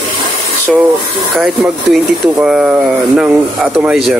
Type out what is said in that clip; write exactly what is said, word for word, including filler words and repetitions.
So, kahit mag twenty-two ka ng atomizer,